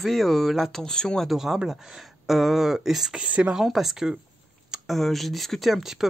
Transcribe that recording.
L'attention adorable. Et c'est marrant parce que j'ai discuté un petit peu.